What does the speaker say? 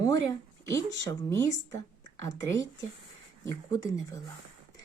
Моря, інша в міста, а третя нікуди не вела.